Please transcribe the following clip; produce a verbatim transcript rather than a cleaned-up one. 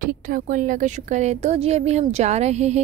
ठीक ठाक हूँ, अल्लाह का शुक्र है। तो जी अभी हम जा रहे हैं।